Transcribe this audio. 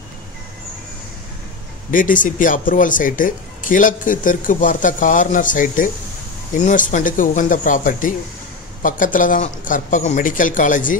DTCP approval site, கிழக்கு தெற்கு பார்த்த கார்னர் சைட்டு, இன்வெஸ்ட்மெண்ட்டுக்கு உகந்த ப்ராப்பர்ட்டி. பக்கத்தில் தான் கற்பகம் மெடிக்கல் காலேஜ்.